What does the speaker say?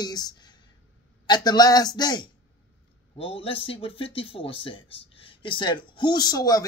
At the last day. Well, let's see what 54 says. He said, whosoever